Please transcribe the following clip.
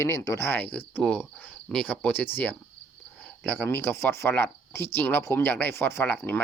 เน้นตัวท้ายคือตัวนี่ครับโพแทสเซียม แล้วก็มีกับฟอสฟอรัสที่จริงแล้วผมอยากได้ฟอสฟอรัสนี่มา